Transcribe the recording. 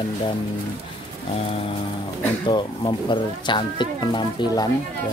Dan untuk mempercantik penampilan ya.